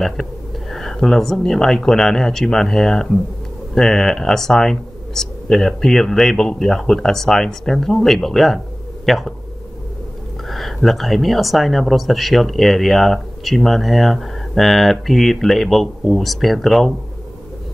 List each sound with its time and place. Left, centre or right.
0.0 s speech: centre
10.5 s speech: centre